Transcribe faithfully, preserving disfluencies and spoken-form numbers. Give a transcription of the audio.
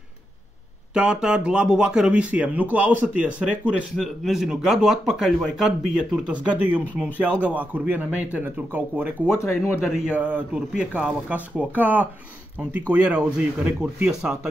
Tātad labu vakaru visiem. Nu, klausaties, re, kur es nezinu, gadu atpakaļ vai kad bija tur tas gadījums mums Jelgavā, kur viena meitene tur kaut ko reku otrai nodarīja, tur piekāva kas ko kā, un tikko ieraudzīju, ka re, kur tiesā.